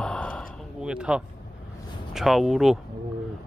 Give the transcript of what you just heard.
성공의 탑 좌우로.